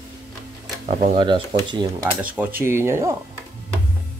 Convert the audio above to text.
Apa nggak ada skocinya? Nggak ada skocinya ya.